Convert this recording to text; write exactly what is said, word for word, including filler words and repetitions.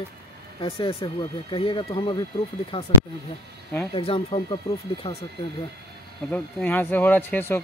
ऐसे ऐसे हुआ भैया, कहिएगा तो हम अभी प्रूफ दिखा सकते हैं भैया, एग्जाम फॉर्म का प्रूफ दिखा सकते हैं भैया। मतलब यहाँ से हो रहा छः सौ।